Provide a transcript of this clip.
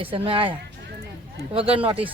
સ્ટેશનમાં આવ્યા વગર નોટિસ.